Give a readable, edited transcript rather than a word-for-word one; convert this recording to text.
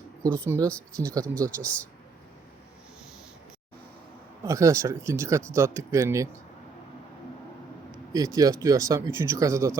Kurusun biraz. İkinci katımızı açacağız. Arkadaşlar, ikinci katı da attık verniğin. İhtiyaç duyarsam üçüncü katı da.